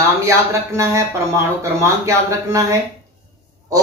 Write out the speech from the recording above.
नाम याद रखना है, परमाणु क्रमांक याद रखना है।